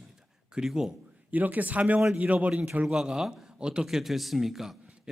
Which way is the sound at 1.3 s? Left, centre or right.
Right.